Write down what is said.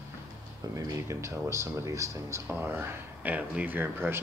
But maybe you can tell what some of these things are and leave your impressions.